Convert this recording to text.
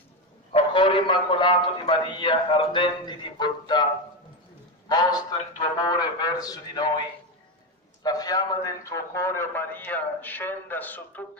O cuore immacolato di Maria, ardente di bontà, mostra il tuo amore verso di noi. La fiamma del tuo cuore, o Maria, scenda su tutti.